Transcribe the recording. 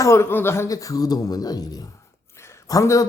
어렵고 하는 게 그거더군요, 일이. 광대는.